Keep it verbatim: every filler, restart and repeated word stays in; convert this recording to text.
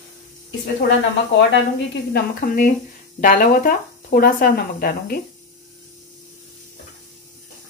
इसमें थोड़ा नमक और डालूंगी क्योंकि नमक हमने डाला हुआ था, थोड़ा सा नमक डालूंगी।